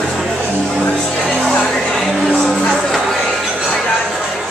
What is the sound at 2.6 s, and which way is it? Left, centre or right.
Music, centre.